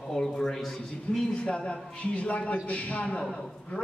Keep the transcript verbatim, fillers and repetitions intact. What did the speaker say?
All graces. It means that she's like the channel.